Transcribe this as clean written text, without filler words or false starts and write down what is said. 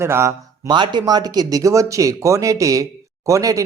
మాటి మాటికి దిగివచ్చి కోనేటి.